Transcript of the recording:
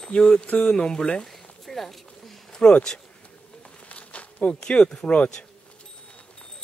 You tu nombre? Flor. Flor. Oh, cute Flor.